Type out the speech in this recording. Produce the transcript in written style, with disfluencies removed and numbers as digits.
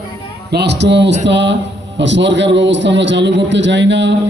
রাষ্ট্র ব্যবস্থা বা সরকার ব্যবস্থা আমরা চালু করতে চাই না।